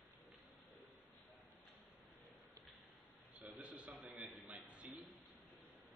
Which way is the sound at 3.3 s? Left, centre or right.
Centre.